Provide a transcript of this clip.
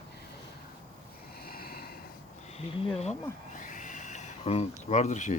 Bilmiyorum ama. Onun vardır şey.